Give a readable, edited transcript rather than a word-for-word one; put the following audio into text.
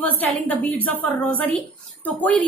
Was telling the beads of her rosary. तो कोई।